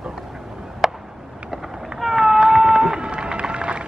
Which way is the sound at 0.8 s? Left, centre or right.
Centre.